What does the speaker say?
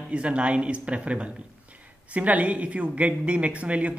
is a 9 is preferable. Similarly, if you get the maximum value of